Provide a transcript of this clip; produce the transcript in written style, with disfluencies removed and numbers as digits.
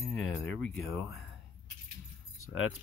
Yeah, there we go. So that's